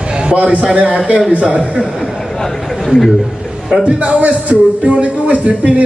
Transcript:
Warisane akeh bisa. Nggih. Dadi nek wis jodoh niku wis dipilih.